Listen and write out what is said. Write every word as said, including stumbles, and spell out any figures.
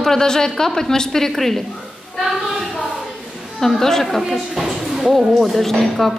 Продолжает капать, мы же перекрыли. Там тоже капает. Там тоже капает? Ого, даже не капает.